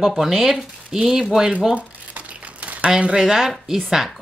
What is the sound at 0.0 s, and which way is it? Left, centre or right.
Speech, centre.